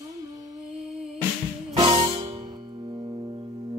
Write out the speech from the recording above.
Umuwi.